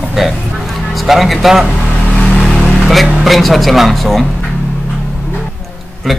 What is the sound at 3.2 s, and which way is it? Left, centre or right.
Speech, centre.